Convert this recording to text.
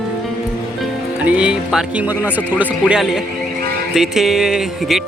आणि पार्किंगमधून असं थोडंसं पुढे आले आहे तर इथे गेट.